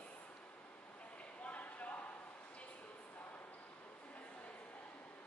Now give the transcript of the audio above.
And at 1 o'clock this will start.